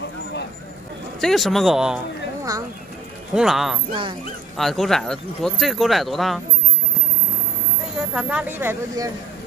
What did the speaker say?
这个什么狗？红狼。红狼。嗯。啊，狗崽子多？这个狗崽多大？这个长大了100多斤。